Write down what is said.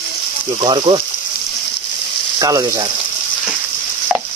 यो घरको कालो बेसार।